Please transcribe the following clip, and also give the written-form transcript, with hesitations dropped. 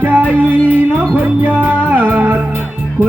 ใจเนาะคนยาก คน